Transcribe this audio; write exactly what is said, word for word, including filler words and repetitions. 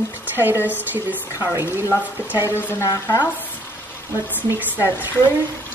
Potatoes to this curry. We love potatoes in our house. Let's mix that through.